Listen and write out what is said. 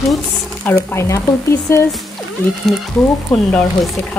Fruits আৰু pineapple pieces. এইখিনি খুব সুন্দৰ হৈছে।